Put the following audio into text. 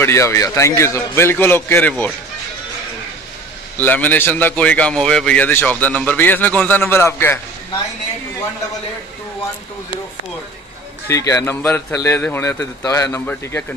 बढ़िया भैया, thank you sir. बिल्कुल okay report. Lamination का कोई काम होवे, भैया दी शॉप का नंबर। भैया, इसमें कौन सा नंबर आपका है? 9818821204। ठीक है, नंबर थल्ले दे होने उत्ते दित्ता होया नंबर, ठीक है।